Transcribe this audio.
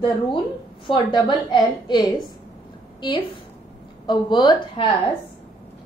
The rule for double L is, if a word has